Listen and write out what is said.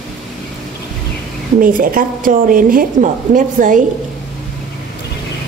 Mình sẽ cắt cho đến hết mép giấy.